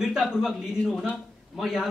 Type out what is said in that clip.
वीरतापूर्वक लिइदिनु हुन म यहाँ।